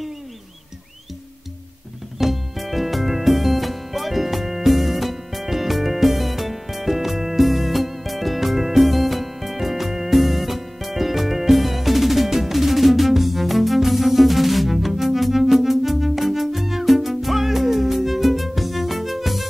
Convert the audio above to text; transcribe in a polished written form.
(no speech)